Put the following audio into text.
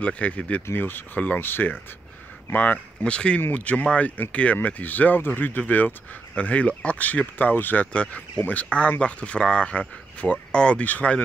Heeft hij dit nieuws gelanceerd. Maar misschien moet Jamai een keer met diezelfde Ruud de Wild een hele actie op touw zetten om eens aandacht te vragen voor al die schrijnende.